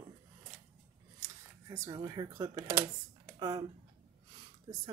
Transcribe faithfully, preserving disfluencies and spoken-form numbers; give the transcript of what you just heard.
Has my little hair clip. It has um, this.